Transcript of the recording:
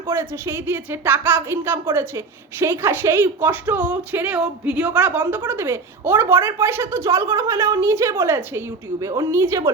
করেছে, সেই দিয়েছে, টাকা ইনকাম করেছে, সেই কষ্ট ছেড়ে ও ভিডিও করা বন্ধ করে দেবে? ওর বরের পয়সা তো জল গরম হলে ও নিজে বলেছে ইউটিউবে, ও নিজে বলে।